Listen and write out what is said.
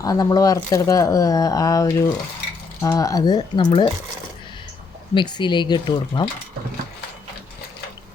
നമ്മൾ വറുത്തെടുത്ത ആ ഒരു അത് നമ്മൾ മിക്സിയിലേക്ക് ഇട്ട് കൊടുക്കണം.